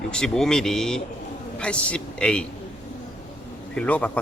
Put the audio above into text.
65mm 80A 휠로.